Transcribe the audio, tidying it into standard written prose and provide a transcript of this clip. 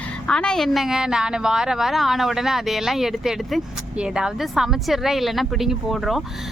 ஆனால் என்னங்க, நான் வார வாரம் ஆன உடனே அதையெல்லாம் எடுத்து எடுத்து ஏதாவது சமைச்சிடுறேன், இல்லைன்னா பிடுங்கி போடுறோம்.